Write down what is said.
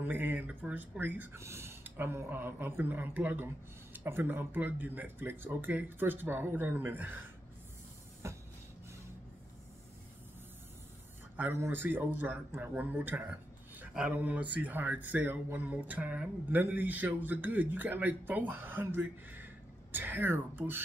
On the air in the first place. I'm finna unplug them. I'm finna unplug you, Netflix, okay? First of all, hold on a minute. I don't want to see Ozark not one more time. I don't want to see Hard Sale one more time. None of these shows are good. You got like 400 terrible